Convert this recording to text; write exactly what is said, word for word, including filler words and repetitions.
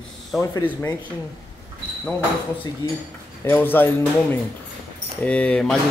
Então, infelizmente, não vamos conseguir é, usar ele no momento. É, mas